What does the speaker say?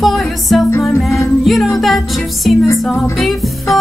For yourself, my man, you know that you've seen this all before.